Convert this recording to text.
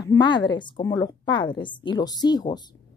Madres como los padres y los hijos.